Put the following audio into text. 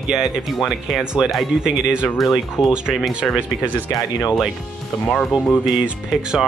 Get if you want to cancel it. I do think it is a really cool streaming service because it's got, you know, like the Marvel movies, Pixar.